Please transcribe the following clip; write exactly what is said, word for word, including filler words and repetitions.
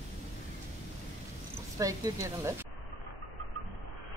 Strike കിട്ടിയിട്ടുണ്ട്.